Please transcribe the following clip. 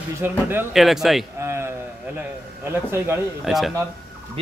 20-এর model. LXI। LXI গাড়ি এটা। আপনার।